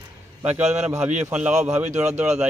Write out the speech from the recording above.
बाकी बाद मैंने भाभी फोन लगाओ, भाभी दौड़ा दौड़ा।